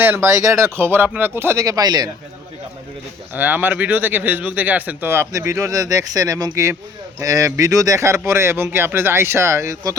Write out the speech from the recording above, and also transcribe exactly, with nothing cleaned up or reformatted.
বা এই গাড়িটার খবর আপনারা কোথা থেকে পাইলেন? আমার ভিডিও থেকে, ফেসবুক থেকে আসছেন। তো আপনি ভিডিও দেখছেন এবং কি ভিডিও দেখার পরে এবং কি আপনি যে আইসা কত।